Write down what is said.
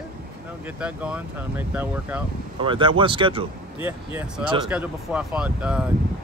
You know, get that going, trying to make that work out. All right, that was scheduled. Yeah. So that was scheduled before I fought.